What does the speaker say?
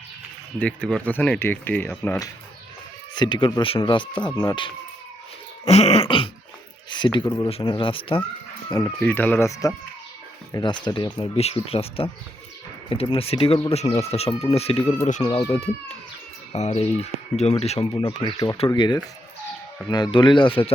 দেখতে পারতেছেন এটি একটি আপনার সিটি কর্পোরেশনের রাস্তা, আপনার সিটি কর্পোরেশনের রাস্তা, আপনার পিচ ঢালা রাস্তা। এই রাস্তাটি আপনার 20 ফিট রাস্তা। এটি আপনার সিটি কর্পোরেশনের রাস্তা, সম্পূর্ণ সিটি কর্পোরেশনের আওতাধীন। আর এই জমিটি সম্পূর্ণ আপনার একটি অটোর গ্যারেজ, আপনার দলিল আছে।